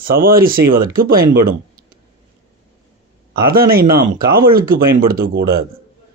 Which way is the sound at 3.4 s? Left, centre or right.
Right.